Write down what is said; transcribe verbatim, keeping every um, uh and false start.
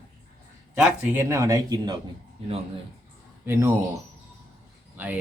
จักสิเฮ็ดแนวใดกินดอกนี่พี่น้องเอ้ยเมนู ไอ